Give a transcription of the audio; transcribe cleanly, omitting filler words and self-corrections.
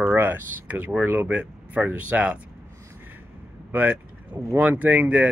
For us, because we're a little bit further south. But one thing that